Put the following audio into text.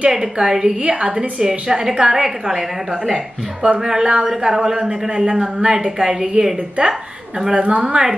നീറ്റായിട്ട് കഴുകി അതിനുശേഷം അതിന്റെ കറയൊക്കെ കളയണം കേട്ടോ, അല്ലേ? പുറമേയുള്ള ആ ഒരു കറ പോലെ വന്നിരിക്കണ എല്ലാം നന്നായിട്ട് കഴുകിയെടുത്ത് നമ്മൾ നന്നായിട്ട്.